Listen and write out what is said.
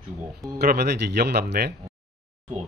주고. 그러면은 이제 2억 남네.